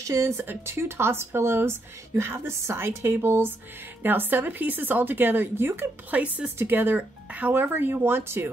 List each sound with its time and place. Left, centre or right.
0.0 s speech: right
0.4 s speech: right
6.0 s speech: right
6.6 s speech: right
7.0 s speech: right
7.5 s speech: right